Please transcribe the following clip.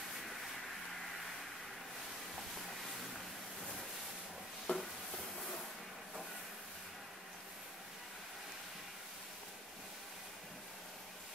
(no speech)